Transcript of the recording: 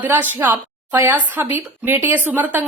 Shihab, Fayaz Habib, VTS Umar.